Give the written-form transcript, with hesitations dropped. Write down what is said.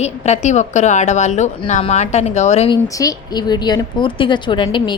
ప్రతి ఒక్కరు ఆడవాళ్ళు నా మాటని గౌరవించి ఈ వీడియోని పూర్తిగా చూడండి.